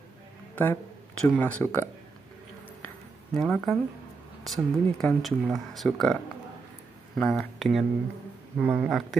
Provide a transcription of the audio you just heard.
Tab jumlah suka. Nyalakan, sembunyikan jumlah suka. Nah, dengan mengaktifkan